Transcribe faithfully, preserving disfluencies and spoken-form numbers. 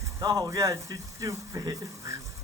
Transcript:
Nó hậu kia chú chú.